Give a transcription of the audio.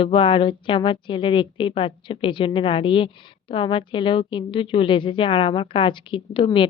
আর হচ্ছে আমার ছেলে দেখতেই পাচ্ছ পেছনে দাঁড়িয়ে, তো আমার ছেলেও কিন্তু চলে এসেছে। আর আমার কাজ কিন্তু।